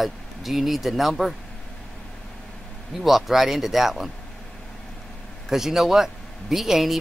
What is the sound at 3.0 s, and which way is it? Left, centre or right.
Speech, centre.